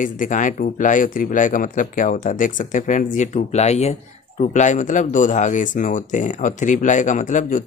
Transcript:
दिखाएं 2 प्लाई और 3 प्लाई का मतलब क्या होता है। देख सकते हैं फ्रेंड्स, ये 2 प्लाई है। 2 प्लाई मतलब 2 धागे इसमें होते हैं और 3 प्लाई का मतलब जो